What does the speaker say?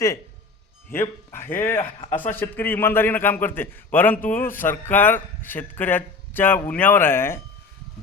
ते हे हे असा शेतकरी इमानदारीनं काम करते, परंतु सरकार शेतकऱ्याच्या उन्यावर आहे.